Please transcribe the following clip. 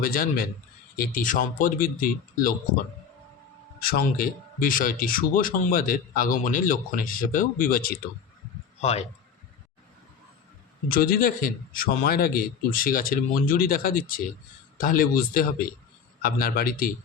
জানবেন এটি সম্পদ বৃদ্ধির লক্ষণ। সঙ্গে বিষয়টি শুভ সংবাদের আগমনের লক্ষণ হিসেবেও বিবেচিত হয়। যদি দেখেন সময়ের আগে তুলসী গাছের মঞ্জুরি দেখা দিচ্ছে, তাহলে বুঝতে হবে আপনার বাড়িতে।